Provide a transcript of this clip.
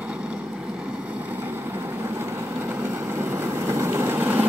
(no speech)